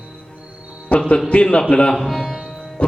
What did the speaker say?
फक्त तीन आपल्याला.